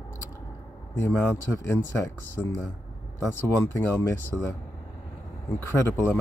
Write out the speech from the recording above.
The amount of insects and that's the one thing I'll miss, are the incredible amount.